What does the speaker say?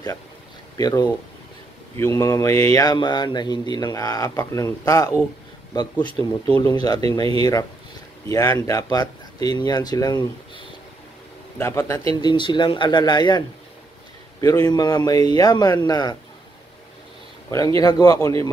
Pero yung mga mayayaman na hindi nang aapak ng tao, bagkus tumutulong sa ating mahihirap, yan, dapat natin din silang alalayan. Pero yung mga mayayaman na walang ginagawa kundi